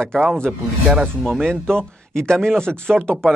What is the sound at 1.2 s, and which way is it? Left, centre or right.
Speech, centre.